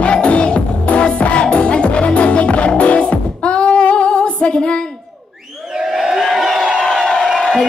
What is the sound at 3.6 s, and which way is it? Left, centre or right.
Female singing, left.